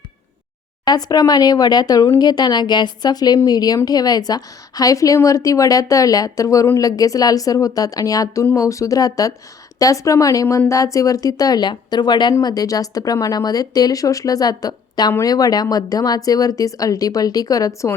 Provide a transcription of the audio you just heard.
त्याचप्रमाणे वड्या तळून घेताना गॅसचा फ्लेम मीडियम ठेवायचा. हाय फ्लेमवरती वड्या तळल्या तर वरून लगेच लालसर होतात आणि आतून मऊसूद राहतात. त्याचप्रमाणे मंद आचेवरती तळल्या तर वड्यांमध्ये जास्त प्रमाणामध्ये तेल शोषलं जातं, त्यामुळे वड्या मध्यम आचेवरतीच अलटीपलटी करत.